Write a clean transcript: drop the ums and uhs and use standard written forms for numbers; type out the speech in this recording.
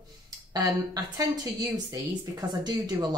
I tend to use these because I do a lot.